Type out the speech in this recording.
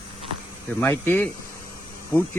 Maite, பூச்சி.